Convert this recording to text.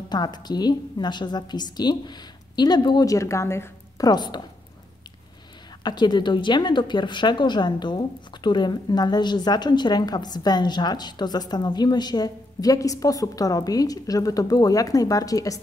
Notatki, nasze zapiski, ile było dzierganych prosto. A kiedy dojdziemy do pierwszego rzędu, w którym należy zacząć rękaw zwężać, to zastanowimy się, w jaki sposób to robić, żeby to było jak najbardziej